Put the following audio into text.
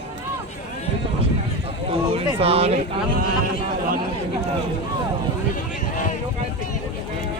Tulin sana.